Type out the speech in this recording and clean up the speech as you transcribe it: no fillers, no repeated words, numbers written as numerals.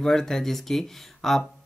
Worth है जिसकी आप।